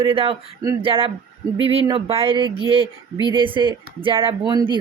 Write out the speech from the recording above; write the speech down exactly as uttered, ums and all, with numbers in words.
দাও। যারা বিভিন্ন বাইরে গিয়ে বিদেশে যারা বন্দি।